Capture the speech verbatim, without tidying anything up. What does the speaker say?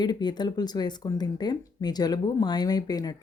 వేడి పీతల పులుసు వేసుకుని తింటే మీ జలుబు మాయమైపోయినట్లు.